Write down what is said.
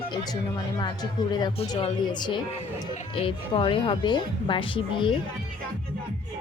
এর জন্য মানে মাটি খুঁড়ে দেখো জল দিয়েছে। এরপরে হবে বাসি বিয়ে।